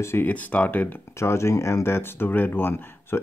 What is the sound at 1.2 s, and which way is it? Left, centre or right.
Speech, left.